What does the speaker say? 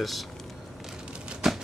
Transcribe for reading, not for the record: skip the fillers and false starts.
This.